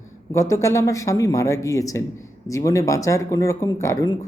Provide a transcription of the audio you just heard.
গতকাল আমার স্বামী মারা গিয়েছেন। জীবনে বাঁচার কোনো রকম কারণ।